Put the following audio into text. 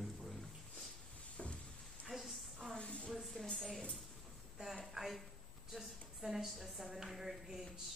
Right. I just was gonna say that I just finished a 700-page.